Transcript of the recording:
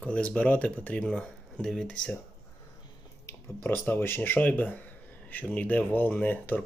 Коли збирати, потрібно дивитися проставочні шайби, щоб ніде вал не торкнувся.